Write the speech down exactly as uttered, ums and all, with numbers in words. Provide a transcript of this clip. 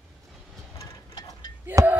Yeah.